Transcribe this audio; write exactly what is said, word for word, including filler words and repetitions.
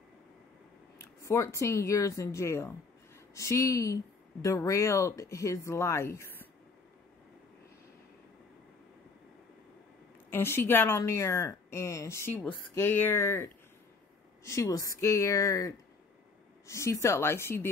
fourteen years in jail. She derailed his life. And she got on there and she was scared. She was scared. She felt like she did.